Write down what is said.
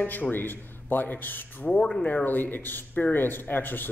Centuries by extraordinarily experienced exorcists.